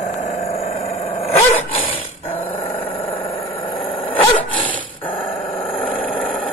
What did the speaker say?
(no speech)